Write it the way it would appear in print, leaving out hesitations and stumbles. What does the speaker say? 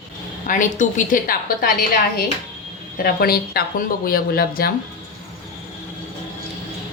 आणि तूप इथे तापत आलेलं आहे, तर आपण एक टाकून बघूया गुलाबजाम.